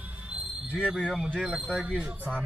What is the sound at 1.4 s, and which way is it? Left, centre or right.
Speech, right.